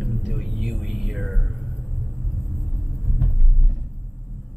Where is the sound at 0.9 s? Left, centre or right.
Centre.